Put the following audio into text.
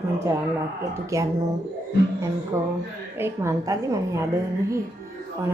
મને ચડવાનું બાકી હતું ક્યારનું. એમ કહો એક માનતા હતી, મને યાદ નહીં પણ.